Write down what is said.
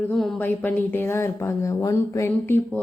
By பண்ணிக்கிட்டே தான் இருப்பாங்க. 120.